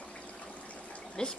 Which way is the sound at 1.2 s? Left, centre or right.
Centre.